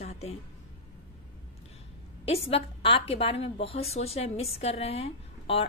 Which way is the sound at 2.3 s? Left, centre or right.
Left.